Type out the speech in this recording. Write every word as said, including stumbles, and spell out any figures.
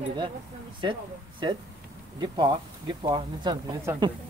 Sit, sit. Give paw, give paw. Nitsanti, nitsanti.